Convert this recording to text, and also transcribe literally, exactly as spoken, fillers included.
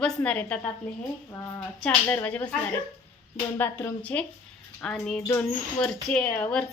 बसणार आहेत आता आपले हे अं, चार दरवाजे बसणार आहेत, दोन बाथरूमचे आणि दोन वरचे वर.